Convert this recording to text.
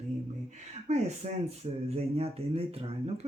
Ними. Має сенс зайняти нейтральну.